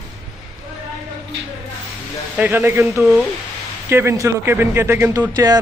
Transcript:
এখানে কিন্তু কেবিন ছিল, কেবিন কেটে কিন্তু চেয়ার।